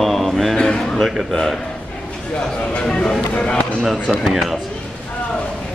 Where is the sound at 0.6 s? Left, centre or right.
Centre.